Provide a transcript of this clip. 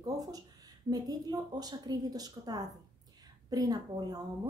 Κόφος με τίτλο «Όσα κρύβει το σκοτάδι». Πριν απ' όλα όμως,